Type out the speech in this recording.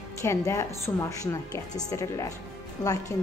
Kəndə su maşını gətizdirirlər. Lakin